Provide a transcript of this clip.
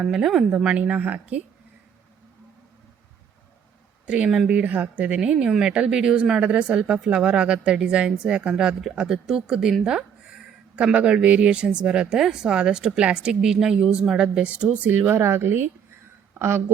ಆದಮೇಲೆ ಒಂದು ಮಣಿನ ಹಾಕಿ 3 mm bead ಹಾಕ್ತಿದ್ದೀನಿ. ನೀವು metal bead use ಮಾಡಿದ್ರೆ ಸ್ವಲ್ಪ ಫ್ಲವರ್ ಆಗುತ್ತೆ ಡಿಸೈನ್ಸು, ಯಾಕಂದರೆ ಅದು ತೂಕದಿಂದ ಕಂಬಗಳ ವೇರಿಯೇಷನ್ಸ್ ಬರುತ್ತೆ. ಸೊ ಆದಷ್ಟು ಪ್ಲಾಸ್ಟಿಕ್ ಬೀಡನ್ನ ಯೂಸ್ ಮಾಡೋದು ಬೆಸ್ಟು. ಸಿಲ್ವರ್ ಆಗಲಿ.